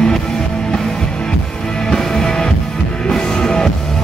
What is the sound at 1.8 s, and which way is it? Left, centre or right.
Music, centre.